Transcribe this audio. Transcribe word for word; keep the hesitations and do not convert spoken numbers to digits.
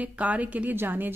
कार्य के लिए जाने।